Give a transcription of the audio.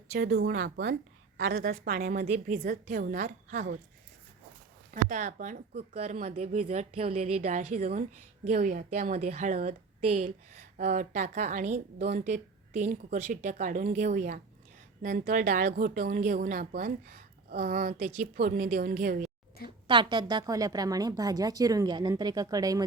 स्वच्छ धुवून आपण अर्धा तास पाण्यामध्ये भिजत ठेवणार आहोत. आता आपण कुकरमध्ये भिजत ठेवलेली डाळ शिजवून घेऊया. त्यामध्ये हळद, तेल टाका आणि 2 ते 3 कुकर शिट्ट्या काढून घेऊया. नंतर डाळ घोटवून घेऊन आपण त्याची फोडणी देऊन घेऊया. ताटात दाखवल्याप्रमाणे भाज्या चिरून घ्या. नंतर एका कढईमध्ये.